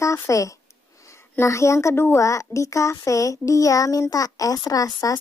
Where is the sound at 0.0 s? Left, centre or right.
Left.